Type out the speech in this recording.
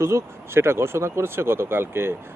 সুযোগ, সেটা ঘোষণা করেছে গতকালকে।